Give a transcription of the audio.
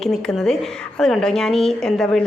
നിൽക്കുന്നത്. അത് കണ്ടോ, ഞാൻ ഈ എന്താ.